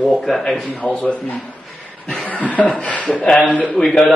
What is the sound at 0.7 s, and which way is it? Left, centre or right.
Speech, left.